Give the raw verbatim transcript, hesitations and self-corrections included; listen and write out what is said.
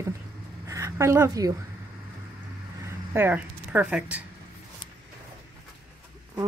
I love you. There, perfect.